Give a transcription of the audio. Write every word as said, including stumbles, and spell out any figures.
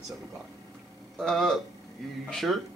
Seven o'clock. Uh, you sure?